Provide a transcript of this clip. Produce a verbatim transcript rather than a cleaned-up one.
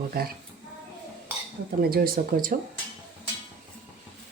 વઘાર. તો તમે જોઈ શકો છો.